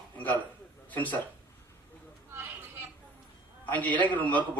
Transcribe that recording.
எங்கால் sensor. அங்கே இளைஞர்கள் மறுப்பு.